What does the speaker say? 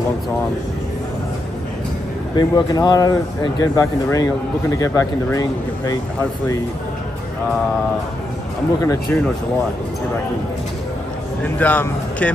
A long time. Been working hard at it and getting back in the ring. I'm looking to get back in the ring and compete. Hopefully, I'm looking at June or July to get back in. And